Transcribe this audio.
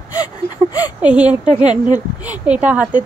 এই একটা ক্যান্ডেল, এটা হাতে।